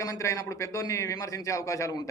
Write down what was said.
ముఖ్యమంత్రి అయినప్పుడు పెద్దోన్ని విమర్శించే అవకాశాలు ఉంటాయి.